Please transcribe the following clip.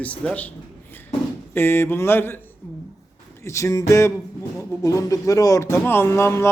Bunlar içinde bulundukları ortamı anlamlı.